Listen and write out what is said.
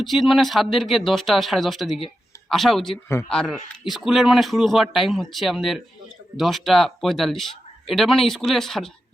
উচিত মানে স্যারদেরকে 10টা 10:30টার দিকে আসা উচিত। আর স্কুলের মানে শুরু হওয়ার টাইম হচ্ছে আমাদের 10টা 45। এটা মানে স্কুলের।